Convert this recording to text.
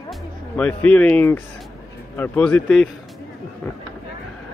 My feelings are positive.